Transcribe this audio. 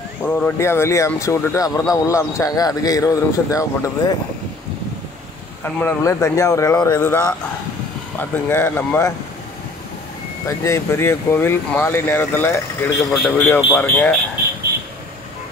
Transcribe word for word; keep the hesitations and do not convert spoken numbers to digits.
ஒரு ஒரு வண்டியாக வெளியே அமுச்சு விட்டுட்டு அப்புறம் தான் உள்ளே அமிச்சாங்க. அதுக்கே இருபது நிமிஷம் தேவைப்பட்டது. அன்பு நண்பர்களே, தஞ்சாவூர் நிலவரம் இதுதான், பார்த்துங்க. நம்ம தஞ்சை பெரிய கோவில் மாலை நேரத்தில் எடுக்கப்பட்ட வீடியோவை பாருங்கள்.